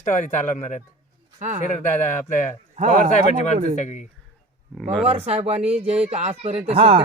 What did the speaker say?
राष्ट्रवादी चालवणार आहेत. शरद दादा आपल्या पवार साहेबांची माणसं सगळी. पवार साहेबांनी जे आजपर्यंत.